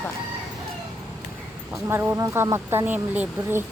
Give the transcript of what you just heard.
Pag marunong ka magtanim, libre.